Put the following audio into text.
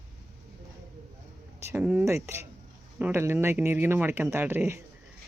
ಚಂದ ಐತ್ರಿ ನೋಡಲ್ಲಿ. ನಿನ್ನಾಕಿ ನೀರಿಗಿನ ಮಾಡ್ಕೊಂತಾಳ್ರಿ.